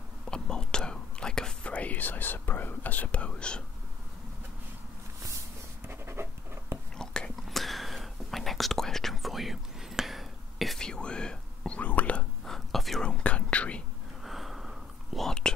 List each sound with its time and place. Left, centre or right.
0.3 s whispering: centre
5.9 s writing: right
7.0 s whispering: centre
12.4 s whispering: centre
14.2 s whispering: centre